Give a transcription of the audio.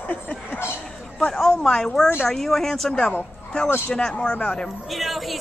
But oh my word, are you a handsome devil. Tell us, Jeanette, more about him. You know, he's